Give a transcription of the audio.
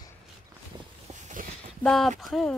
Bah après.